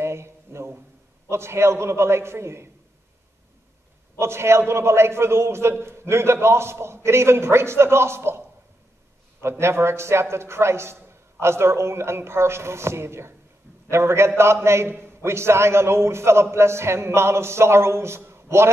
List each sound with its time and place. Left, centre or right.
0.0 s a sound: right
1.3 s a man's voice: right
4.2 s a man's voice: right